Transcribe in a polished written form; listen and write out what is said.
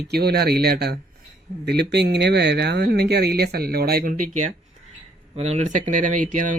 എനിക്ക് പോലും അറിയില്ല കേട്ടാ. ഇതിലിപ്പോൾ എങ്ങനെ വരാമെന്ന് എനിക്ക് അറിയില്ല. ലോഡായിക്കൊണ്ടിരിക്കുക. അപ്പോൾ നമ്മളൊരു സെക്കൻഡ് നേരം വെയിറ്റ് ചെയ്യാൻ.